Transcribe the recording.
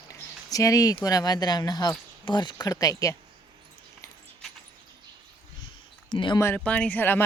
ઝેરી કોરા વાદળાના હાવ ભર ખડકાઈ ગયા ને અમારે પાણી સારા.